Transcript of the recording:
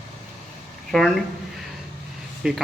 చూడండి, ఈ.